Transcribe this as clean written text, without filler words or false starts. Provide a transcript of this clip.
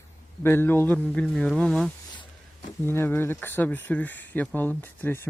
Belli olur mu bilmiyorum ama yine böyle kısa bir sürüş yapalım titreşim.